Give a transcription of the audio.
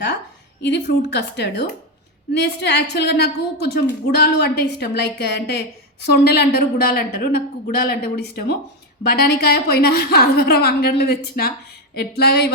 ఇది fruit custard. Next యాక్చువల్గా నాకు కొంచెం గుడాలు అంటే ఇష్టం. లైక్ అంటే సొండలు అంటారు, గుడాలు అంటారు. నాకు గుడాలు అంటే కూడా ఇష్టము. బఠానీకాయ పోయిన ఆదివారం అంగడిలో తెచ్చిన. ఎట్లాగా.